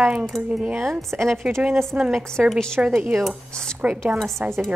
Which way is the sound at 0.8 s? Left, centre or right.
Centre.